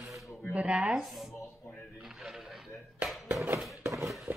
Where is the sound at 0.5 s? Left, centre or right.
Centre.